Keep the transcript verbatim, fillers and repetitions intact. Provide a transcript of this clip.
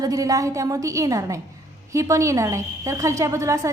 दिलेला आहे, त्यामुळे ती येणार नाही, ही पण येणार नाही. तर खालच्या बाजूला असा.